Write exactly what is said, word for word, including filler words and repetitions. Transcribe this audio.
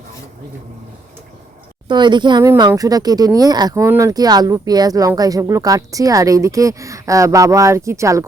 তো এদিকে আমি মাংসটা কেটে নিয়ে এখন আর কি আলু, পেঁয়াজ, লঙ্কা এসবগুলো কাটছি। আর এইদিকে বাবা আর কি চাল।